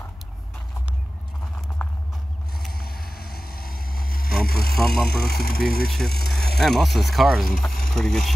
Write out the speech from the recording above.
Bumper, front bumper looks to be in good shape. Man, most of this car is in pretty good shape.